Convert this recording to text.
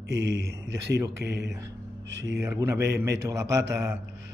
Y deciros que si alguna vez meto la pata.